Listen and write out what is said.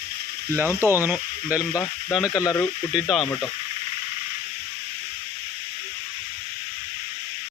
ഇല്ലാന്ന് തോന്നണു. എന്തായാലും ഇതാണ് കല്ലാർകുട്ടി ഡാം കേട്ടോ.